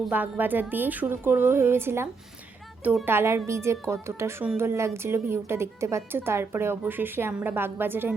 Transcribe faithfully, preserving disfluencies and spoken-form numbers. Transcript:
বাগবাজার দিয়েই শুরু করবো ভেবেছিলাম। তো টালার ব্রিজে কতটা সুন্দর লাগছিল ভিউটা দেখতে পাচ্ছ। তারপরে অবশেষে আমরা বাগবাজারে।